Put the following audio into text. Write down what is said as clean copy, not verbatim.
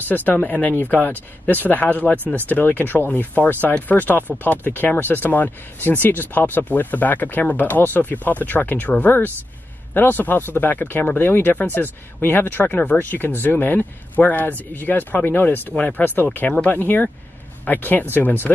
System, and then you've got this for the hazard lights and the stability control on the far side. First off, we'll pop the camera system on. So you can see it just pops up with the backup camera, but also if you pop the truck into reverse, that also pops with the backup camera. But the only difference is when you have the truck in reverse, you can zoom in, whereas you guys probably noticed when I press the little camera button here, I can't zoom in. So